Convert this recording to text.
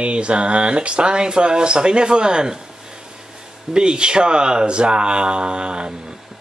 And next time for something different. Because.